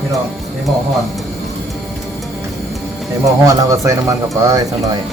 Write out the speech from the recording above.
พี่น้องในหม้อฮ้อน ในหม้อฮ้อนเราก็ใส่น้ำมันเข้าไปสักหน่อย